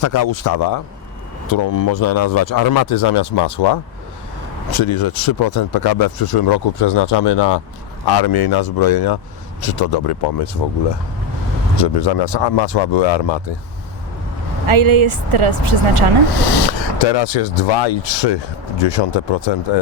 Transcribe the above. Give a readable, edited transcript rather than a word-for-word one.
Taka ustawa, którą można nazwać armaty zamiast masła, czyli że 3% PKB w przyszłym roku przeznaczamy na armię i na zbrojenia. Czy to dobry pomysł w ogóle, żeby zamiast masła były armaty? A ile jest teraz przeznaczane? Teraz jest 2,3%